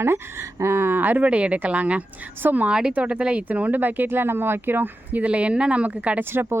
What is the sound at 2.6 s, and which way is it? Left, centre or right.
Speech, centre.